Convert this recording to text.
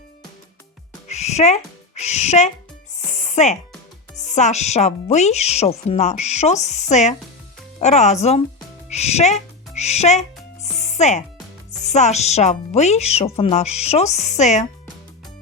Ше, ше, се. Саша вийшов на шосе. Разом. Ше, ше, се. Саша вийшов на шосе.